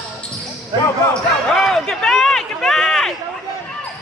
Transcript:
Go, go, go. Oh, get back! Get back!